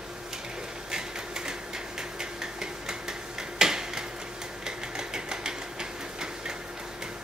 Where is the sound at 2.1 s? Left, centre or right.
Centre.